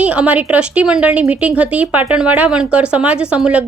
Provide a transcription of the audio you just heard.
અમારી ટ્રસ્ટી મંડળની મિટિંગ હતી. પાટણવાડા વણકર સમાજ સમૂહ.